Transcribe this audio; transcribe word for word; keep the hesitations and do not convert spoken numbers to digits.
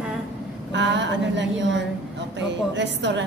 Kumain po ng Ah, ano lang yun. dinner. Okay, Opo. Restaurant.